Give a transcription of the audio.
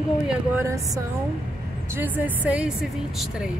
E agora são 16h23.